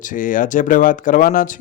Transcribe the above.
છે. આજે આપણે વાત કરવાના છીએ.